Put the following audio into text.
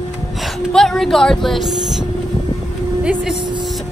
But regardless, this is